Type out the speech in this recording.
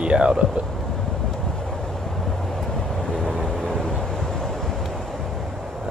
Out of it. And